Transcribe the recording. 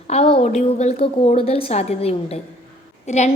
അവ ഒടിവുകൾക്ക് കൂടുതൽ സാധ്യതയുണ്ട്.